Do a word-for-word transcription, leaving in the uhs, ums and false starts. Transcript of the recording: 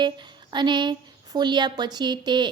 અને ફૂલ્યા પછી તે.